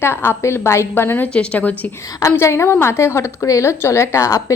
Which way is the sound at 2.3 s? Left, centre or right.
Left.